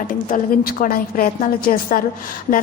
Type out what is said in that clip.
వాటిని తొలగించుకోవడానికి ప్రయత్నాలు చేస్తారు.